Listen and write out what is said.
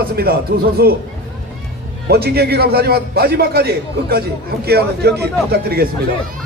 두 선수 멋진 경기 감사하지만 마지막까지 끝까지 함께하는 경기 부탁드리겠습니다.